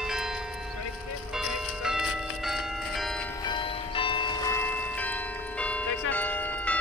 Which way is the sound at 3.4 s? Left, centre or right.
Left.